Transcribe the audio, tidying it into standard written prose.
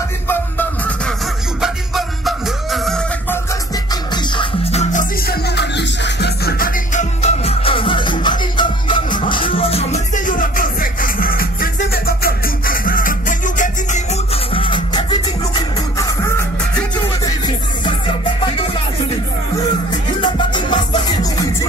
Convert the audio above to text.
Bum bum, you body bum bum. When all girls take English, you position you unleash. You body bum bum, you body bum bum. Some say you're not perfect. Friends they make up your good, but when you get in the mood, everything looking good. You do what they do. You not body mass, but you do it.